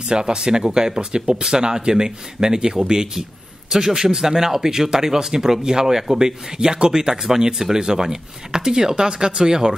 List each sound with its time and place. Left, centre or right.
0.1 s speech: right
7.5 s speech: centre
7.8 s speech: right